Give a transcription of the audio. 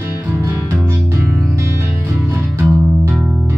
(no speech)